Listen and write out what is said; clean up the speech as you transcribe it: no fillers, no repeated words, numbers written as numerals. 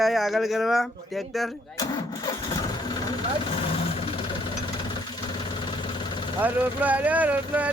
આગળ કરવા ટ્રેક્ટર. હા, રોટલો આલ્યો, રોટલો.